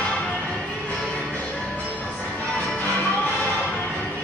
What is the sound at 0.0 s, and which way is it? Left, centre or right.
Music, centre.